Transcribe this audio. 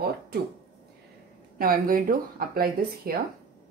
Or 2. Now I'm going to apply this here.